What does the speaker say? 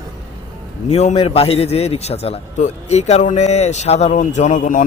নিয়মের বাইরে যেয়ে রিক্সা চালায়। তো এই কারণে সাধারণ জনগণ।